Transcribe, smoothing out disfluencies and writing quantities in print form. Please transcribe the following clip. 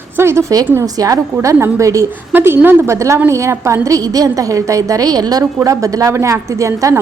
So ಇದು fake news, ಯಾರು ಕೂಡ ನಂಬೇಡಿ. ಮತ್ತು ಇನ್ನೊಂದು ಬದಲಾವಣೆ ಏನಪ್ಪ ಅಂದರೆ ಇದೆ ಅಂತ ಹೇಳ್ತಾ ಇದ್ದಾರೆ. ಎಲ್ಲರೂ ಕೂಡ ಬದಲಾವಣೆ ಆಗ್ತಿದೆ ಅಂತ.